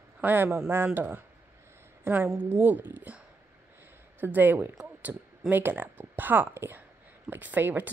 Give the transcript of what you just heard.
Hi, I'm Amanda. And I'm Wooly. Today we're going to make an apple pie. My favorite.